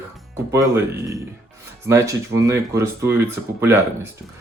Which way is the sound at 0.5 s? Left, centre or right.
Centre.